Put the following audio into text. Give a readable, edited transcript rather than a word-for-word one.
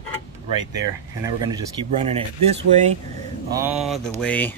Right there. And then we're gonna just keep running it this way all the way.